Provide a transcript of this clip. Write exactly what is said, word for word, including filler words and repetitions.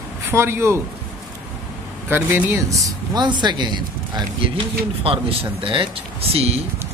For your convenience, once again I am giving you information that see.